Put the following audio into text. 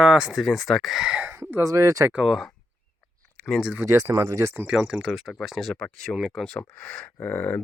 Więc tak zazwyczaj koło między 20 a 25 to już tak właśnie rzepaki się u mnie kończą.